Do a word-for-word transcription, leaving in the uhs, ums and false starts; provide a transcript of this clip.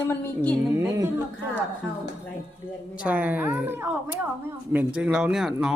มันมีกลิ่นหนึ่งได้ขึ้นมาขวด เข้าอะไรเดือนไม่ได้ ใช่ ไม่ออกไม่ออกไม่ออก เหม็นจริงแล้วเนี่ยน้อง